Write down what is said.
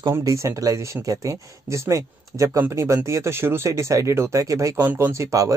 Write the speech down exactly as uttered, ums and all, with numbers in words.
को हम डिसेंट्रलाइजेशन कहते हैं, जिसमें जब कंपनी बनती है तो शुरू से डिसाइडेड होता है कि भाई कौन कौन सी पावर।